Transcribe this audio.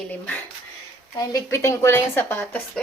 Ay, ligpitin ko lang yung sapatos ko.